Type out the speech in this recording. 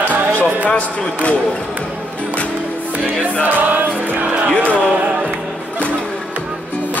So I've passed through a door. You know.